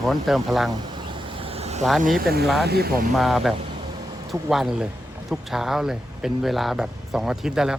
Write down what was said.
พ้นเติมพลัง ร้านนี้เป็นร้านที่ผมมาแบบ ทุกวันเลย ทุกเช้าเลย เป็นเวลาแบบ2 อาทิตย์ได้แล้ว